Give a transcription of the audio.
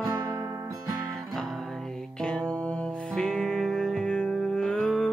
I can feel you.